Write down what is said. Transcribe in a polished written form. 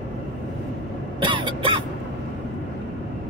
(no speech)